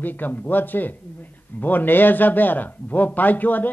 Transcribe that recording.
Викам: „Гоце, во не е за вера, во паќ оде.“